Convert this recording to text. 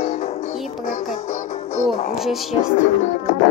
И прокат. О, уже счастье.